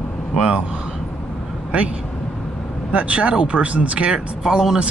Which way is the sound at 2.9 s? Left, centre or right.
Right.